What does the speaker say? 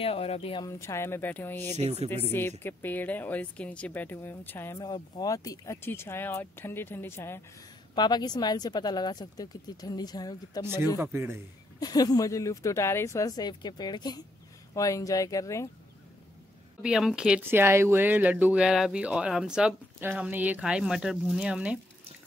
और अभी हम छाया में बैठे हुए हैं। ये देख सकते हैं सेब के पेड़ है और इसके नीचे बैठे हुए हैं हम छाया में, और बहुत ही अच्छी छाया और ठंडी ठंडी छाया। पापा की स्माइल से पता लगा सकते हो कितनी ठंडी छाया हो, कितना सेब का पेड़ है। मजे लुत्फ उठा रहे हैं इस बार सेब के पेड़ के और एंजॉय कर रहे हैं। अभी हम खेत से आए हुए हैं, लड्डू वगैरह भी, और हम सब हमने ये खाए, मटर भूने हमने।